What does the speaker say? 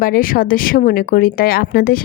সদস্য মনে করি, তাই আপনাদের।